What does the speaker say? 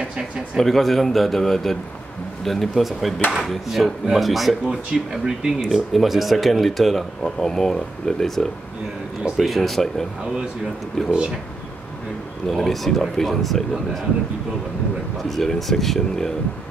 Check, check, check. But because this one, the nipples are quite big, okay? So it must be microchip, everything is. It must be second litter lah, or more lah. That there's a operation site. Yeah. Ours you have to go check. No, let me see the operation site. Not the other people got no record. Cesarean section, yeah.